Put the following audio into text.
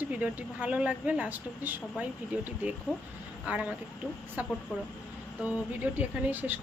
ভিডিওটি ভালো লাগবে, লাস্ট অবধি সবাই ভিডিওটি দেখো আর আমাকে একটু সাপোর্ট করো। তো ভিডিওটি এখানেই শেষ।